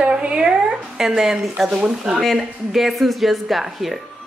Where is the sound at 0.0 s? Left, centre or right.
Right.